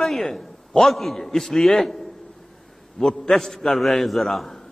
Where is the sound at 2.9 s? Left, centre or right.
Centre.